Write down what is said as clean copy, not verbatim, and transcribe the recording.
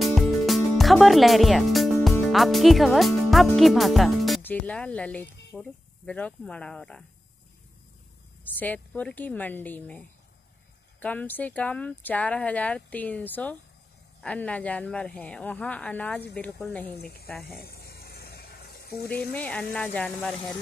खबर लहरिया, आपकी खबर आपकी भाषा। जिला ललितपुर, ब्लॉक मढ़ौरा, सैदपुर की मंडी में कम से कम 4300 अन्ना जानवर हैं। वहाँ अनाज बिल्कुल नहीं बिकता है, पूरे में अन्ना जानवर है।